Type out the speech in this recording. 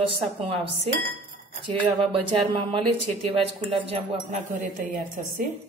રસ આપણું આવશે. જે આવા બજારમાં મળે છે તેવા જ ગુલાબજાંબુ આપણા ઘરે તૈયાર થશે.